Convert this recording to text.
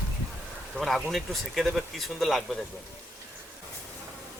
যখন আগুন একটু সেকে দেবে কি সুন্দর লাগবে দেখবেন।